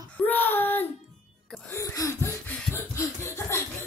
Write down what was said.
Run! Go.